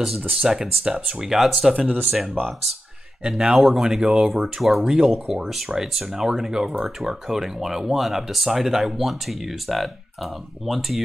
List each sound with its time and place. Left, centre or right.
0.4 s speech: centre
1.9 s speech: right
3.3 s speech: centre